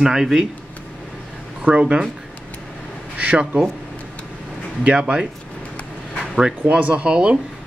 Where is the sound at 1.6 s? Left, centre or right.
Right.